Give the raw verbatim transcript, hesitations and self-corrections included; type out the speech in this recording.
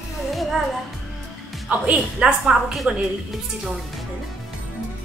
अब ए लास्टमा अब के गर्ने, लिपस्टिक लाउनु होइन।